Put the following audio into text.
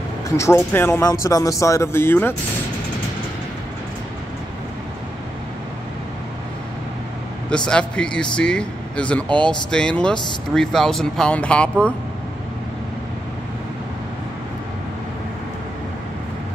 Control panel mounted on the side of the unit. This FPEC is an all stainless 3,000 pound hopper.